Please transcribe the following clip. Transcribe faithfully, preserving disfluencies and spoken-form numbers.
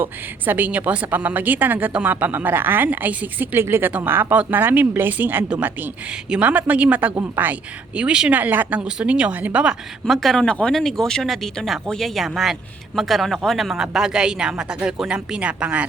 Sabihin niyo po sa pamamagitan ng ganitong mga pamamaraan ay siksik, liglig at umaapaw at maraming blessing ang dumating. Yumaman at maging matagumpay. I-wish nyo na ang lahat ng gusto ninyo. Halimbawa, magkaroon ako ng negosyo na dito na ako yayaman. Magkaroon ako ng mga bagay na matagal ko nang pinapangarap.